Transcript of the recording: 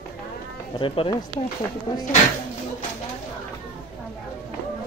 Pare-parehas lang, 40%.